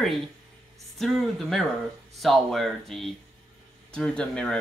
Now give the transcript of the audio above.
Through the mirror saw where the through the mirror.